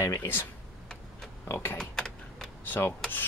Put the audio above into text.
There it is. Okay, so.